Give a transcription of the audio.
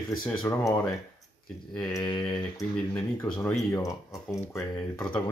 Riflessioni sull'amore, e quindi il nemico sono io, o comunque il protagonista.